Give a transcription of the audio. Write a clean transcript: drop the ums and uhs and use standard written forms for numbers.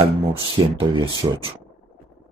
Salmo 118.